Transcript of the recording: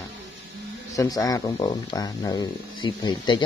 សិនស្អាតបងប្អូនបាទនៅស៊ីប្រេងតិច។